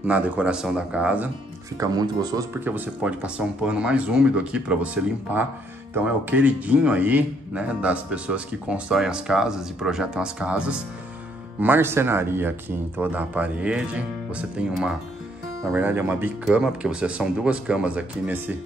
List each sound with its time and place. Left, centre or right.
0.0 s speech: centre